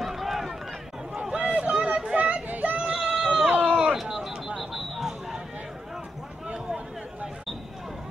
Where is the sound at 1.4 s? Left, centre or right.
Right.